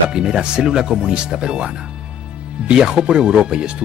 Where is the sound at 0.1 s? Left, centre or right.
Right.